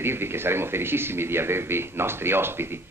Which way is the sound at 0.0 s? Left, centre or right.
Right.